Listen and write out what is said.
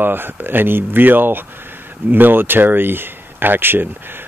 any real military action.